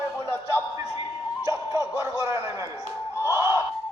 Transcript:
বলে চাপ দিছি, চাক্কা গড়গড়ায় নেমে গেছে।